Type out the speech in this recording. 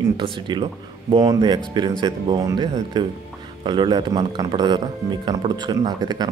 ఇంటర్సిటీలో బాగుంది, ఎక్స్పీరియన్స్ అయితే బాగుంది. అయితే కళ్ళజోడు అయితే మనకు కనపడదు కదా, మీకు కనపడచ్చు కానీ నాకైతే.